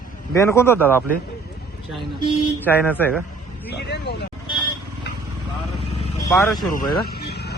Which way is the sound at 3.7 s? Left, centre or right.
Left.